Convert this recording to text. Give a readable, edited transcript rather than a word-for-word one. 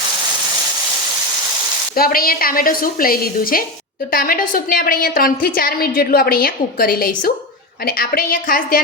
તો આપણે અહીંયા ટામેટો સૂપ લઈ લીધું છે. તો ટામેટો સૂપને આપણે અહીંયા 3થી 4 મિનિટ જેટલું આપણે અહીંયા કૂક કરી લઈશું. અને આપણે અહીંયા ખાસ ધ્યાન